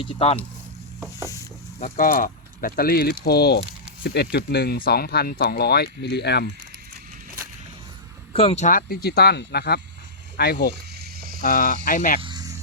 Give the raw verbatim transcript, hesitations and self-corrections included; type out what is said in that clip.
จิตอล แล้วก็แบตเตอรี่ LiPo สิบเอ็ดจุดหนึ่ง สองพันสองร้อย มิลลิแอม เครื่องชาร์จดิจิตอลนะครับ ไอ หก เอ่อ iMax.